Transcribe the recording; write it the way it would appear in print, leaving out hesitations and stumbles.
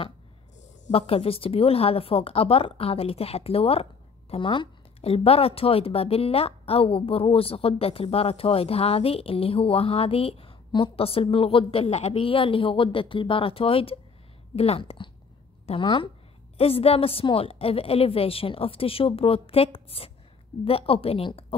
Buccal vestibule، هذا فوق upper، هذا اللي تحت lower، تمام. ال parotoid papilla أو بروز غدة ال parotoid، هذه اللي هو هذه متصل بالغدة اللعابية اللي هو غدة ال parotoid gland، تمام. Is the small elevation of tissue protects the opening.